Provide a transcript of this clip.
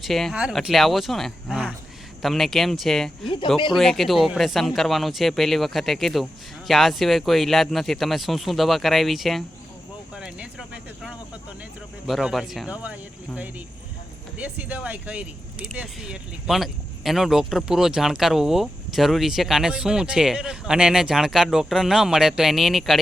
છે એટલે આવો છો ને? હા. તમને કેમ છે? ડૉક્ટરોએ કીધું ઓપરેશન કરવાનું છે. પહેલી વખતે કીધું કે આ સિવાય કોઈ ઈલાજ નથી. તમે શું શું દવા કરાવી છે? બહુ કરાય નેચરોપેથી, ત્રણ વખત તો નેચરોપેથી. બરોબર છે. દવા એટલી કરી, દેશી દવાઈ કરી, વિદેશી એટલી પણ કરી. એનો ડૉક્ટર પૂરો જાણકાર હોવો જરૂરી છે કે આને શું છે, અને એને જાણકાર ડૉક્ટર ન મળે તો એની કડી.